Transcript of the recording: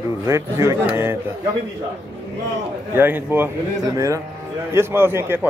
280. Já vendi já. E aí, gente boa? Beleza. Primeira. E esse maiorzinho aqui é quanto?